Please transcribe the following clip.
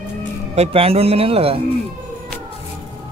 भाई पैंट वैंट में नहीं लगा?